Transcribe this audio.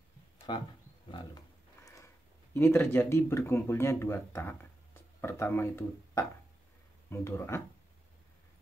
Fa lalu. Ini terjadi berkumpulnya dua ta. Pertama itu ta mudhari'ah.